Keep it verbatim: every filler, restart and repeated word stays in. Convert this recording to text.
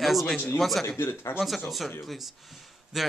No relation to you, but One second. they did attach themselves One second, sir, to you. Please. They're